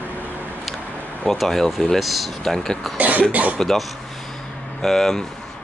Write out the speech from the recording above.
Wat dat heel veel is, denk ik, op een dag.